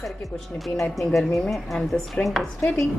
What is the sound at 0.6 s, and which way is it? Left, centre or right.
Dishes, centre.